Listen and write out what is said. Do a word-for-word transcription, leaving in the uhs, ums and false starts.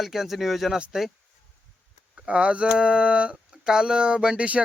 मालक्यांचं नियोजन असतंय. आज अं, काल बंटी.